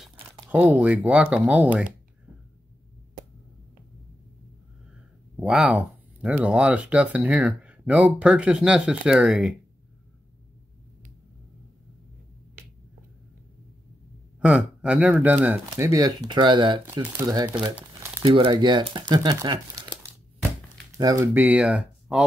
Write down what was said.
Holy guacamole. Wow, there's a lot of stuff in here. No purchase necessary. Huh, I've never done that. Maybe I should try that just for the heck of it. See what I get. That would be all.